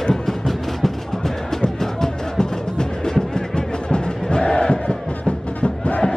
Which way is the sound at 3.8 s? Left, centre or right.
Left.